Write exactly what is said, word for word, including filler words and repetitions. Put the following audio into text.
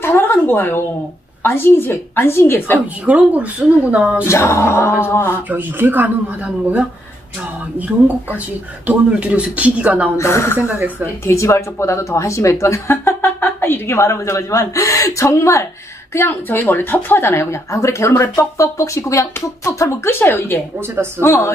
다 날아가는 거예요. 안 신기해, 안 신기했어요? 아, 이런 거를 쓰는구나. 야, 야, 이게 가능하다는 거야? 야, 이런 것까지 돈을 들여서 기기가 나온다고 그 생각했어요. 돼지 발족보다도 더 한심했던 이렇게 말하면 저거지만 정말 그냥 저희 원래 터프하잖아요. 그냥 아 그래 게으름을 뻑뻑뻑 씻고 그냥 툭툭 털면 끝이에요 이게. 옷에다 쓰고. 어.